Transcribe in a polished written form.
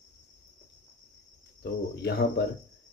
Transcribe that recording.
तो यहाँ पर।